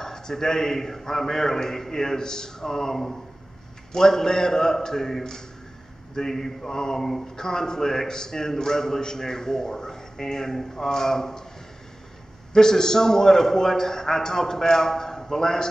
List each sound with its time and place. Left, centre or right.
0.0 s a man's voice: centre
7.0 s a man's voice: centre
7.3 s a man's voice: left
12.5 s a man's voice: centre